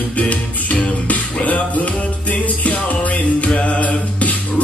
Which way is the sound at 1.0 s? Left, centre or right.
Left.